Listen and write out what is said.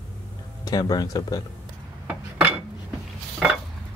Cam bearings are bad.